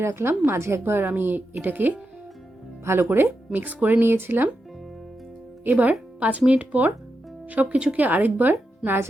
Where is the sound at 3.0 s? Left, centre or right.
Right.